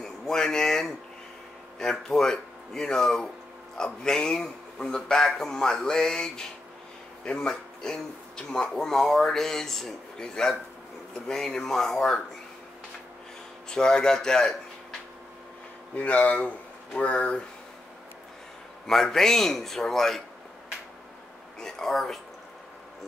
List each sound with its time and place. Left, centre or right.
0.0 s a sound: centre
1.8 s speech: centre
13.7 s speech: centre
16.0 s speech: left
18.9 s speech: centre
21.5 s speech: centre